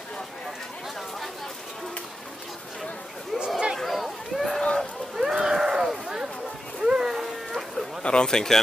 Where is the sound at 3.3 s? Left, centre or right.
Right.